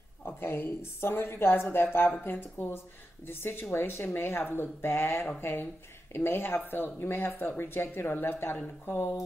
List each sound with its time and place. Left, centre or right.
0.4 s speech: left
5.4 s speech: left